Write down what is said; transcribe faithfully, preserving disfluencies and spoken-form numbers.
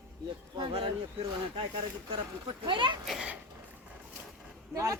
एक भरा आणि एक फिरवा. हा, काय करायचं करा पण पटकन. माल.